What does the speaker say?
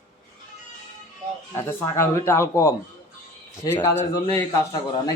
এত চাকা হবে টাল কম, সেই কাজের জন্য এই কাজটা করা।